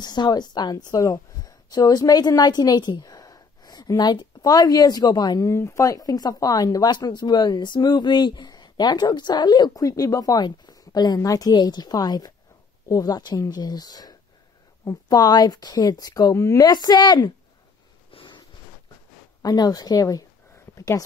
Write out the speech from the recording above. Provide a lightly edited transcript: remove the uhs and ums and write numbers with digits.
This is how it stands. So it was made in 1980. And 5 years go by and things are fine. The restaurant's running smoothly. The entrance are a little creepy but fine. But then in 1985, all of that changes. When 5 kids go missing! I know, scary. But guess